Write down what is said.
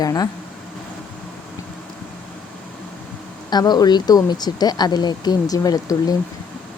ആണ്. അപ്പോൾ ഉള്ളി തൂമിച്ചിട്ട് അതിലേക്ക് ഇഞ്ചിയും വെളുത്തുള്ളിയും.